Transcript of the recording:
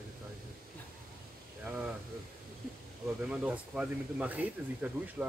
Gezeichnet. Ja, aber wenn man doch quasi mit der Machete sich da durchschlagen